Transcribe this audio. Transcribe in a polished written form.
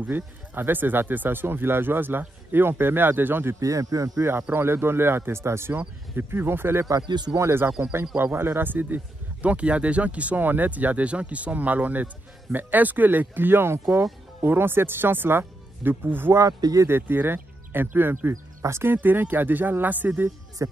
Avec ces attestations villageoises-là, et on permet à des gens de payer un peu, un peu, après on leur donne leur attestation, et puis ils vont faire les papiers, souvent on les accompagne pour avoir leur ACD. Donc il y a des gens qui sont honnêtes, il y a des gens qui sont malhonnêtes. Mais est-ce que les clients encore auront cette chance-là de pouvoir payer des terrains un peu, un peu? Parce qu'un terrain qui a déjà l'ACD, c'est